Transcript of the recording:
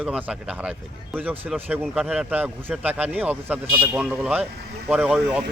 আমার চাকরিটা হারাই ফেলি। অভিযোগ ছিল সেগুন কাঠের একটা ঘুষের টাকা নিয়ে অফিসারদের সাথে গন্ডগোল হয়, পরে ওই।